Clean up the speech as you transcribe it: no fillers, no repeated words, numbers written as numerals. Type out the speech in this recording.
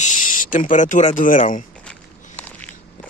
Temperatura do verão.